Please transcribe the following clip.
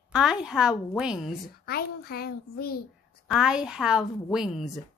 I have wings. I have wings. I have wings.